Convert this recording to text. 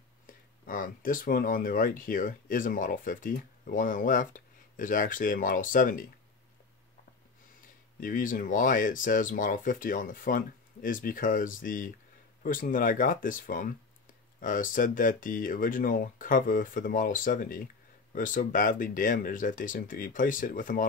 This one on the right here is a Model 50. The one on the left is actually a Model 70. The reason why it says Model 50 on the front is because the person that I got this from said that the original cover for the Model 70 was so badly damaged that they simply replaced it with a Model